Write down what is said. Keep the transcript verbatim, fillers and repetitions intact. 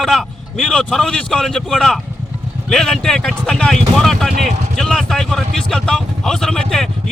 కూడా మీరు చొరవ తీసుకోవాలని చెప్పి కూడా, లేదంటే ఖచ్చితంగా ఈ పోరాటాన్ని జిల్లా స్థాయి కొరకు తీసుకెళ్తాం. అవసరమైతే.